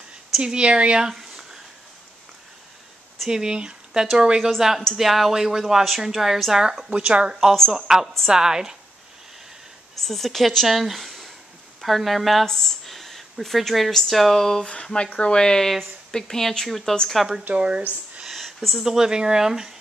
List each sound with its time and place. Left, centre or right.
0.4 s speech: centre
3.3 s a woman's voice: centre
9.9 s speech: centre
17.5 s speech: centre
18.2 s a sound: centre
18.9 s speech: centre